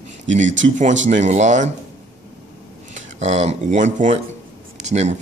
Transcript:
You need 2 points to name a line, 1 point to name a